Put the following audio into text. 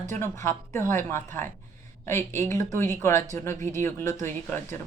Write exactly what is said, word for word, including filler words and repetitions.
জন্য ভাবতে হয় মাথায়, এগুলো তৈরি করার জন্য, ভিডিওগুলো তৈরি করার জন্য।